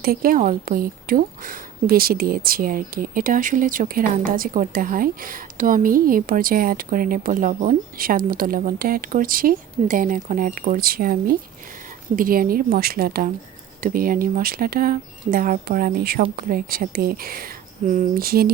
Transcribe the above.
থেকে অল্প একটু বেশি দিয়েছি আর কি। এটা আসলে চোখের আন্দাজে করতে হয়। তো আমি এই পর্যায়ে অ্যাড করে নেব লবণ, স্বাদ মতো লবণটা অ্যাড করছি। দেন এখন অ্যাড করছি আমি বিরিয়ানির মশলাটা। তো বিরিয়ানির মশলাটা দেওয়ার পর আমি সবগুলো একসাথে মিশিয়ে।